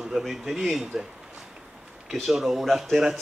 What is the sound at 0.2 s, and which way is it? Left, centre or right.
Speech, centre.